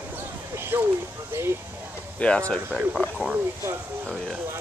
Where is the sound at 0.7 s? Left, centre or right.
Right.